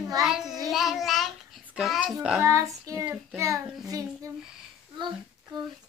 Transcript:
Scotch Basket of bells. Look.